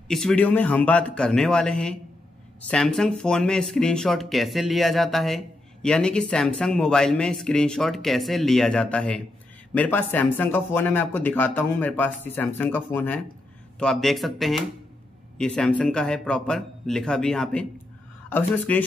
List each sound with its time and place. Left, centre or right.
0.1 s speech: centre